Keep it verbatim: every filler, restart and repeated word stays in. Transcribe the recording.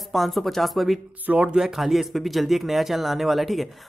पाँच सौ पचास पर भी स्लॉट जो है खाली है, इस पर भी जल्दी एक नया चैनल आने वाला है, ठीक है।